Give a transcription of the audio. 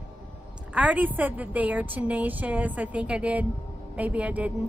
I already said that they are tenacious. I think I did. Maybe I didn't.